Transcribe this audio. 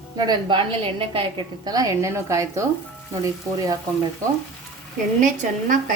ನೋಡಿ, ಒಂದು ಬಾಣಲೆಯಲ್ಲಿ ಎಣ್ಣೆ ಕಾಯಕ್ಕೆ ಇಟ್ಟಿತ್ತಲ್ಲ, ಎಣ್ಣೆನೂ ಕಾಯ್ತು. ನೋಡಿ, ಪೂರಿ ಹಾಕ್ಕೊಬೇಕು. ಎಣ್ಣೆ ಚೆನ್ನಾಗಿ.